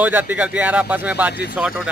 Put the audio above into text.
हो जाती गलतियाँ यार, आपस में बातचीत शॉर्ट हो।